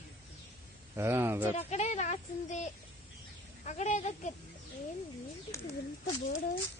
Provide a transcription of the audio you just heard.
అక్కడే రాసింది, అక్కడే ఏంటి ఎంత బోర్డు.